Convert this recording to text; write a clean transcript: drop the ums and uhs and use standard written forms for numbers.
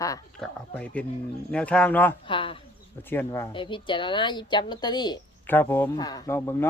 ค่ะ ก็เอาไปเป็นแนวทางเนาะ ค่ะ เทียนว่า ไปพิจารณาหยิบจับลอตเตอรี่ ครับผม ค่ะ ลองเบิ่งเนาะ